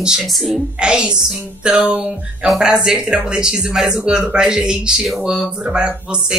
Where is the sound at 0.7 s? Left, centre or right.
Centre.